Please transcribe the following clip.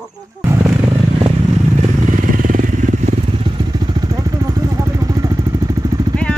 ไม่